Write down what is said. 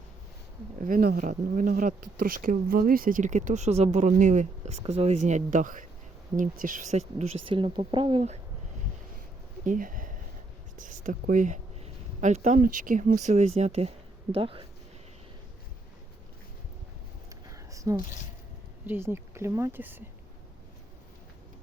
Виноград. Ну, виноград тут трошки обвалився, тільки то, що заборонили, сказали зняти дах. Німці ж все дуже сильно по правилах. І з такої альтаночки мусили зняти дах. Знову різні клематіси.